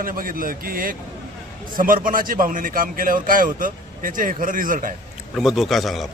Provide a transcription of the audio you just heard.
बघितलं की एक समर्पणाची भावनेने काम केल्यावर काय होतं, त्याचे हे खरं रिझल्ट आहे. प्रमोद भाऊ, काय सांगला?